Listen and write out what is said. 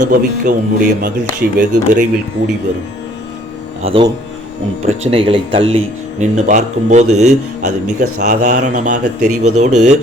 அனுபவிக்க உன்னுடைய மகிழ்ச்சி வெகு விரைவில் கூடி வரும். அதோ உன் பிரச்சனைகளை தள்ளி நின்று பார்க்கும்போது அது மிக சாதாரணமாக தெரிவதோடு.